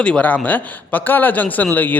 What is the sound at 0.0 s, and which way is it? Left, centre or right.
A man's voice, centre.